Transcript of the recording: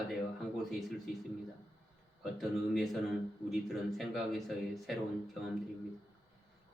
되어 한 곳에 있을 수 있습니다. 어떤 의미에서는 우리들은 생각에서의 새로운 경험들입니다.